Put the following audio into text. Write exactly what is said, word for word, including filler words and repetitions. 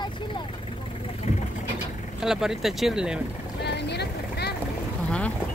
Está la parrita de chile. Para venir a cortar. Ajá.